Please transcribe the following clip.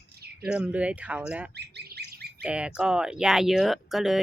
เริ่มเลื้อยเถาแล้ว แต่ก็หญ้าเยอะก็เลย